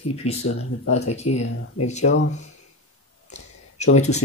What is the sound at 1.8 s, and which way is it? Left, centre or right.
Speech, centre.